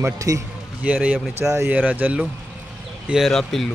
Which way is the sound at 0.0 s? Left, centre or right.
Right.